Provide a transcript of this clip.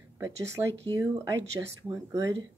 But just like you, I just want good.